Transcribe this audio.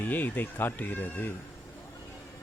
இதைக் காட்டுகிறது.